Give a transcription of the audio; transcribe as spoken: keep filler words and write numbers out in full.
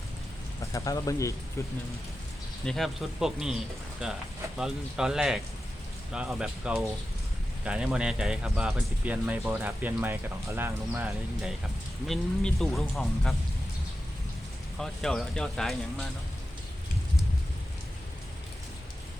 ครับพามาเบิ่งอีกชุดหนึ่ง นี่ครับชุดพวกนี้ก็ตอนตอนแรก เราเอาแบบเก่า ก็ยังบ่แน่ใจครับว่าเพิ่นสิเปลี่ยนใหม่บ่ถ้าเปลี่ยนใหม่ก็ต้องเอาร่างลงมาหรือจั่งใดครับมันมีตู้ทุกห้องครับ เขาเจ้าเจ้าสายหยังมาเนาะ